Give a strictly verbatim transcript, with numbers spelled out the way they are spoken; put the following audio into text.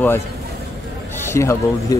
Вообще обалдеть.